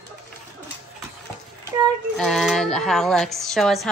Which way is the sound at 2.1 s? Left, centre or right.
Centre.